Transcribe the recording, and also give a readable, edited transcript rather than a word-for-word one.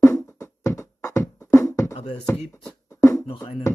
Aber es gibt noch einen.